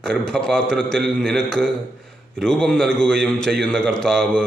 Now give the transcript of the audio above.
ഗർഭപാത്രത്തിൽ നിനക്ക് രൂപം നൽകുകയും ചെയ്യുന്ന കർത്താവ്.